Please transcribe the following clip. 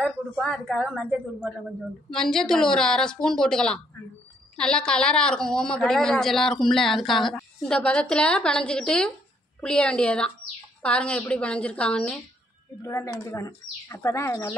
கொடுக்கும். அதுக்காக மஞ்சள் தூள் போடுறேன் கொஞ்சோண்டு. மஞ்சத்தூள் ஒரு அரை ஸ்பூன் போட்டுக்கலாம். நல்லா கலராக இருக்கும். ஓமப்பொடி மஞ்சளாக இருக்கும்ல, அதுக்காக. இந்த பதத்தில் பிணைஞ்சிக்கிட்டு புளிய வேண்டியதுதான். பாருங்கள் எப்படி பிணைஞ்சிருக்காங்கன்னு. இப்படி தான் பிணைஞ்சிக்கணும். அப்போ தான் அது நல்லா.